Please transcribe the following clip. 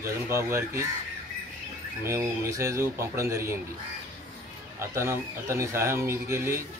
జగన్ బాబు గారికి మేము మెసేజ్ పంపడం జరిగింది. అతని సహాయం మీదకి వెళ్ళి.